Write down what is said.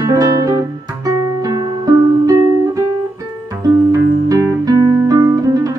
(no speech)